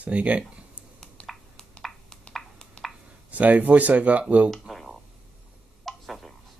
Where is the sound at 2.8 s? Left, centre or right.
Centre.